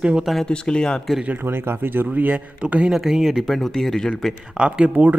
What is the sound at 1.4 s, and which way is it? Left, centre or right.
Speech, right.